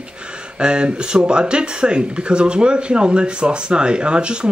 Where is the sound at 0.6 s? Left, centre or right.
Right.